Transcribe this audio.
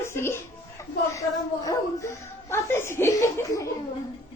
Sih. Mate sih.